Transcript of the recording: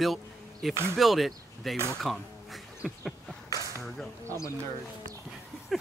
If you build it, they will come. There we go. I'm a nerd.